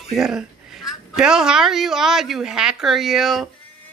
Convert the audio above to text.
You gotta. Bill, how are you on, you hacker, you?